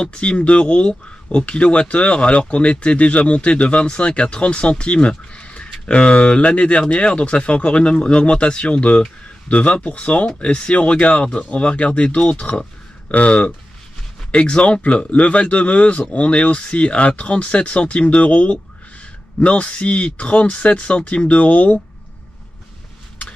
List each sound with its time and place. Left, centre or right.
0.0 s speech: left